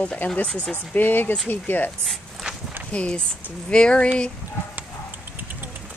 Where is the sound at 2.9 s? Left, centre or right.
Left.